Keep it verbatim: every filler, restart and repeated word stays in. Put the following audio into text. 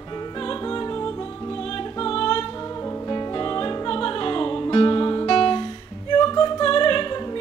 Una paloma armada, una paloma, yo cortaré con